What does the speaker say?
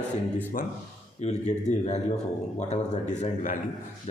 In this one, you will get the value of whatever the designed value.